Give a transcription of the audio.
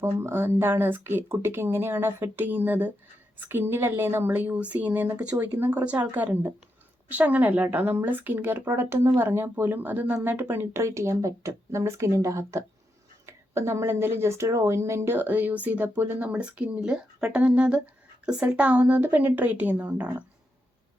അപ്പം എന്താണ് കുട്ടിക്ക് എങ്ങനെയാണ് എഫക്റ്റ് ചെയ്യുന്നത്, സ്കിന്നിലല്ലേ നമ്മൾ യൂസ് ചെയ്യുന്നതെന്നൊക്കെ ചോദിക്കുന്ന കുറച്ച് ആൾക്കാരുണ്ട്. പക്ഷെ അങ്ങനെയല്ല കേട്ടോ. നമ്മൾ skin care product എന്ന് പറഞ്ഞാൽ പോലും അത് നന്നായിട്ട് പെനിട്രേറ്റ് ചെയ്യാൻ പറ്റും നമ്മുടെ സ്കിന്നിൻ്റെ അകത്ത്. അപ്പം നമ്മൾ എന്തെങ്കിലും ജസ്റ്റ് ഒരു ഓയിൻമെൻറ്റ് യൂസ് ചെയ്താൽ പോലും നമ്മുടെ സ്കിന്നിൽ പെട്ടെന്ന് തന്നെ അത് റിസൾട്ട് ആവുന്നത് പെനിട്രേറ്റ് ചെയ്യുന്നതുകൊണ്ടാണ്.